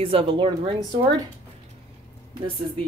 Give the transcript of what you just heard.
Of a Lord of the Rings sword. This is the